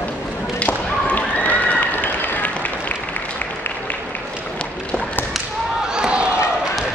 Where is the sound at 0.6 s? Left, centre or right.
Left.